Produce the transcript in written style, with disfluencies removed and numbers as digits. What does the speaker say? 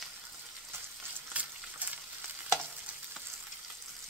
(no speech)